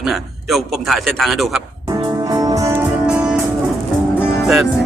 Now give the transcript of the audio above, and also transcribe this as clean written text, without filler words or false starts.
เหนือเดี๋ยวผมถ่ายเส้นทางให้ดูครับ แต่